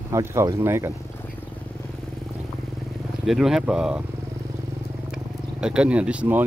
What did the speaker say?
ເຮົາຈະເຂົ້າໄປທາງໃນກັນ. They don't have, I got here this morning.